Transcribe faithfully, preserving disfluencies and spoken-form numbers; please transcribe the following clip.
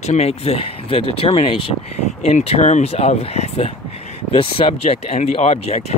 to make the, the determination in terms of the, the subject and the object.